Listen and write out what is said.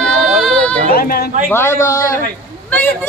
Bye bye.